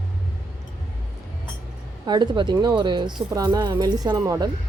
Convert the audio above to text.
அடுத்து பார்த்திங்கன்னா ஒரு சூப்பரான மெல்லிசான மாடல்.